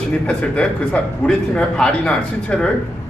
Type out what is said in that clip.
진입했을 때 우리 팀의 발이나 신체를